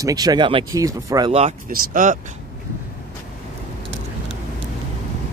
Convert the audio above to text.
Make sure I got my keys before I lock this up.